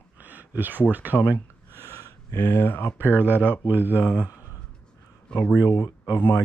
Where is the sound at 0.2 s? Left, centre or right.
Right.